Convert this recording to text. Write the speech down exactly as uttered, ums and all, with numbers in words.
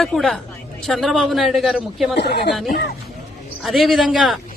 కూడా చంద్రబాబు నాయుడు గారు ముఖ్యమంత్రిగా కానీ, అదేవిధంగా.